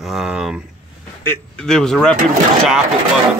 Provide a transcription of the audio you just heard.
There was a reputable shop. It wasn't